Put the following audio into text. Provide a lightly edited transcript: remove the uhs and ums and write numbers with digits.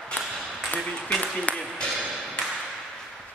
9, 5, 5, 9.